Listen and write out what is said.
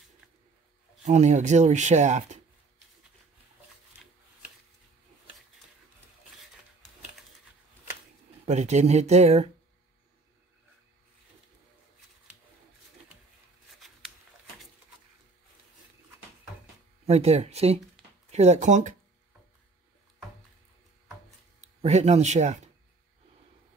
on the auxiliary shaft. But it didn't hit there. Right there, see? Hear that clunk? We're hitting on the shaft.